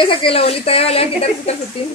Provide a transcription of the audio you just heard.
Esa que la abuelita ya le va a quitar su calcetín.